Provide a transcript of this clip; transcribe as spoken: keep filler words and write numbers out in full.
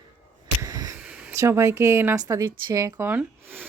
সবাইকে নাস্তা দিচ্ছে এখন।